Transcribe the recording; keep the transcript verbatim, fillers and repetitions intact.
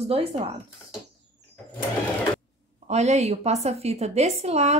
Dois lados. Olha aí, o passa-fita desse lado.